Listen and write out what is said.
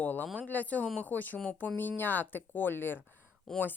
Для цього ми хочемо поміняти колір. Ось.